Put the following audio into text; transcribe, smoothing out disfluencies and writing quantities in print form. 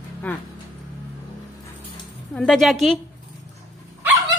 ആ, എന്താ ജാക്കി?